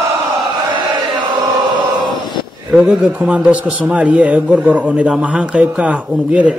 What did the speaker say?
Xoogaga Kumaandooska Soomaaliya ee Gorgor oo nidaam ahaan qayb ka ah unugyada.